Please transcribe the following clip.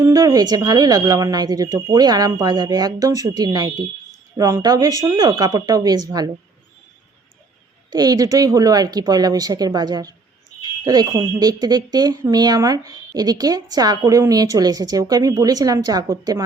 সুন্দর হয়েছে, ভালোই লাগলো আমার নাইটি দুটো, পরে আরাম পাওয়া যাবে, একদম সুতির নাইটি, রঙটাও বেশ সুন্দর, কাপড়টাও বেশ ভালো। তো এই দুটোই হলো আর কি পয়লা বৈশাখের বাজার। তো দেখুন, দেখতে দেখতে মেয়ে আমার এদিকে চা করেও নিয়ে চলে এসেছে। ওকে আমি বলেছিলাম চা করতে, মা।